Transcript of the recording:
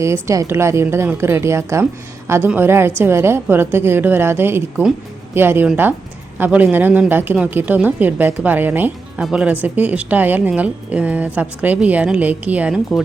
Tasty ആയിട്ടുള്ള അരിയുണ്ട നിങ്ങൾക്ക് റെഡിയാക്കാം. അതും ഒരാഴ്ച വരെ പുറത്ത് കേടുവരാതെ ഇരിക്കും ഈ അരിയുണ്ട. അപ്പോൾ ഇങ്ങനെ ഒന്ന് ഉണ്ടാക്കി നോക്കിയിട്ട് ഒന്ന് ഫീഡ്ബാക്ക് പറയണേ. അപ്പോൾ റെസിപ്പി ഇഷ്ടമായാൽ നിങ്ങൾ സബ്സ്ക്രൈബ് ചെയ്യാനും ലൈക്ക് ചെയ്യാനും കൂടെ.